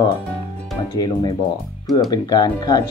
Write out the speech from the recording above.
มาเทลงในบ่อเพื่อเป็นการฆ่า